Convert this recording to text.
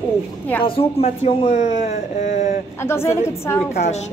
Ook. Ja. Dat is ook met jonge... En dat is eigenlijk hetzelfde.